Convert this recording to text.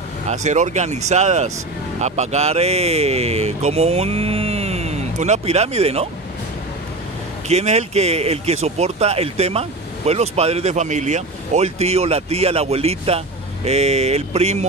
A ser organizadas, a pagar como una pirámide, ¿no? ¿Quién es el que soporta el tema? Pues los padres de familia, o el tío, la tía, la abuelita, el primo.